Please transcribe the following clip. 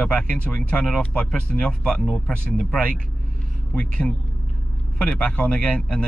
Go back in, so we can turn it off by pressing the off button or pressing the brake. We can put it back on again and